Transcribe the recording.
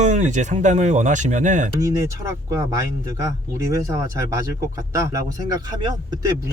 이제 상담을 원하시면은 본인의 철학과 마인드가 우리 회사와 잘 맞을 것 같다라고 생각하면 그때.